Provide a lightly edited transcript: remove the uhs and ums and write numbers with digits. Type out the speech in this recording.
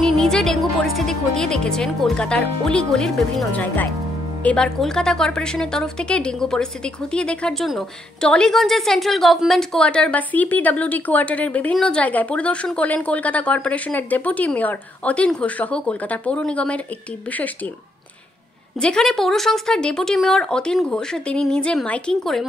নিজে ডেঙ্গু পরিস্থিতি খতিয়ে দেখেছেন কলকাতার অলিগলির বিভিন্ন জায়গায়। এবার কলকাতা কর্পোরেশনের তরফ থেকে ডেঙ্গু পরিস্থিতি খতিয়ে দেখার জন্য টলিগঞ্জের central government quarter বা সিপিডব্লিউডি কোয়ার্টারের বিভিন্ন জায়গায় পরিদর্শন করলেন কলকাতা কর্পোরেশনের ডেপুটি মেয়র অতীন ঘোষ সহ কলকাতা পৌর নিগমের একটি বিশেষ টিম। যেখানে পৌর সংস্থার ডেপুটি মেয়র অতীন ঘোষ তিনি নিজে মাইকিং করে।